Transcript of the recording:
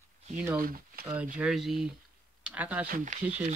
You know, Jersey. I got some pictures.